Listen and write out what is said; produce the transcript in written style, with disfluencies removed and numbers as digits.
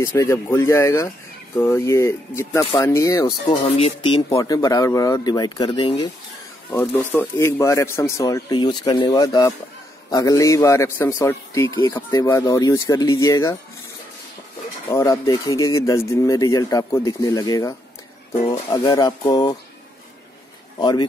इसमें जब घुल जाएगा तो ये जितना पानी है उसको हम ये 3 पॉट में बराबर बराबर डिवाइड कर देंगे। और दोस्तों एक बार Epsom salt use करने के बाद आप अगली बार एप्सम सॉल्ट ठीक एक हफ्ते बाद और यूज कर लीजिएगा और आप देखेंगे कि 10 दिन में रिजल्ट आपको दिखने लगेगा। तो अगर आपको और भी